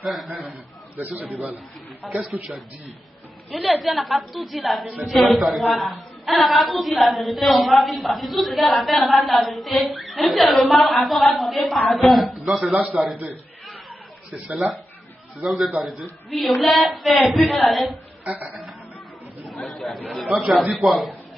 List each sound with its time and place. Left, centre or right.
0.0 s a woman's voice: centre
0.9 s a man's voice: right
2.3 s a woman's voice: centre
3.5 s a woman's voice: centre
14.5 s a woman's voice: centre
17.4 s a woman's voice: centre
17.6 s a woman's voice: centre
18.2 s a sound: right
19.4 s chatter: centre
20.3 s a woman's voice: centre